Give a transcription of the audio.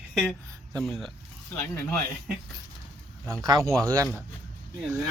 ส่ำนี้ล่ะ หลังน้อย หลังคาหัวเฮือนล่ะ นี่